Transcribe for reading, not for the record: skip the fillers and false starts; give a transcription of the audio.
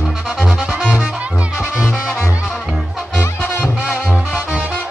(no speech)